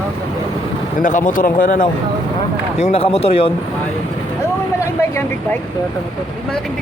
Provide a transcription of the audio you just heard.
Yung nakamotor ang kuya na, no? Yung nakamotor yon. Alam mo, may malaking bike yan, big bike? May malaking big